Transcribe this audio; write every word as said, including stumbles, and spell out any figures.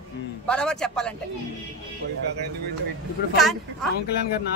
బరాబర్ చెప్పాలంటే. ఇప్పుడు పవన్ కళ్యాణ్ గారు.